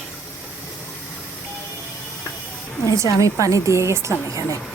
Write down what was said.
এই যে আমি পানি দিয়ে গেছিলাম এখানে।